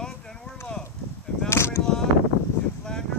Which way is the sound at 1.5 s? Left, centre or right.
Left.